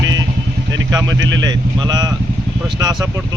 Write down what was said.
त्यांनी कामं दिलेले आहेत. मला प्रश्न असा पडतो.